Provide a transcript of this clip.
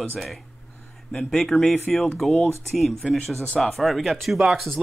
Jose. And then Baker Mayfield, gold team finishes us off. All right, we got two boxes left.